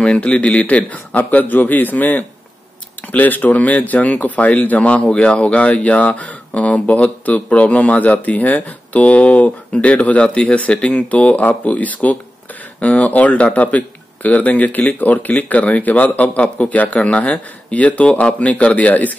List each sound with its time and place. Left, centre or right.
0.0 s a man's voice: left
10.2 s speech: centre